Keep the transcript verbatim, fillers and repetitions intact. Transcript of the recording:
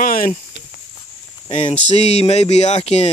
Run and see, maybe I can.